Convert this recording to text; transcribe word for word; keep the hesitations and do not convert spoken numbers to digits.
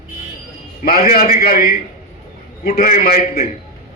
माझे अधिकारी कुठंही माहीत नाही.